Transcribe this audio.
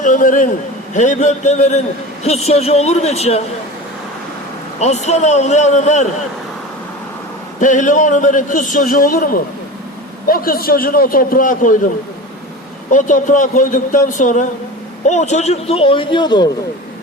Ömer'in, Heybetli Ömer'in kız çocuğu olur mu hiç ya? Aslan avlayan Ömer, Pehlivan Ömer'in kız çocuğu olur mu? O kız çocuğunu o toprağa koydum. O toprağa koyduktan sonra o çocuktu, oynuyordu orada.